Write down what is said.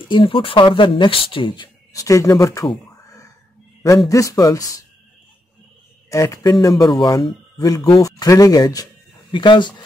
Input for the next stage, stage number 2, when this pulse at pin number 1 will go trailing edge, because